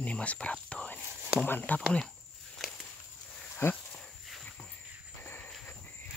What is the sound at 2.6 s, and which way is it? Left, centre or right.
Walk, centre.